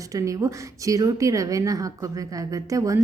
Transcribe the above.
ನೀವು ಚಿರೋಟಿ ರವೆನ ಹಾಕ್ಕೋಬೇಕಾಗತ್ತೆ. ಒಂದು.